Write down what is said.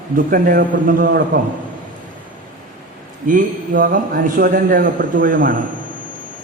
ദുഃഖം രേഖപ്പെടുത്തുന്നതോടൊപ്പം ഈ യോഗം അനുശോചനം രേഖപ്പെടുത്തുകയുമാണ്.